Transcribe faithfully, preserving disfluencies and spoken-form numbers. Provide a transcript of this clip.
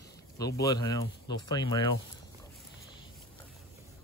Little bloodhound, little female.